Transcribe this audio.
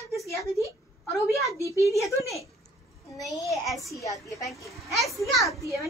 किसकी आती थी? और वो भी आधी पी लिया तूने। नहीं, ऐसी आती है पैकिंग। ऐसी आती है।